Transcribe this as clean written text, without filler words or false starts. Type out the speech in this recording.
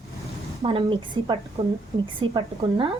మనం మిక్సీ పట్టుకున్న.